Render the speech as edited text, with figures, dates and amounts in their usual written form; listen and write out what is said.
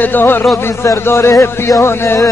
Da Rabî serdarê piyane.